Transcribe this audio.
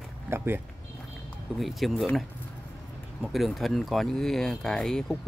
Đặc biệt, quý vị chiêm ngưỡng này, một cái đường thân có những cái khúc.